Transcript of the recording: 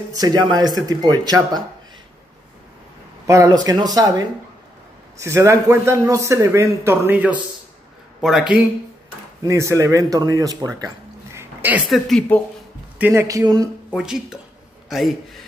Se llama este tipo de chapa. Para los que no saben, si se dan cuenta, no se le ven tornillos por aquí, ni se le ven tornillos por acá. Este tipo tiene aquí un hoyito ahí.